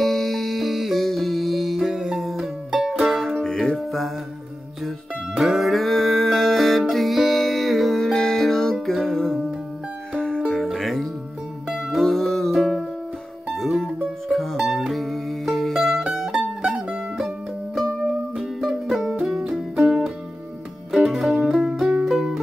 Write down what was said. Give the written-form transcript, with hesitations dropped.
Yeah. If I just murder that dear little girl, her name was Rose Connolly.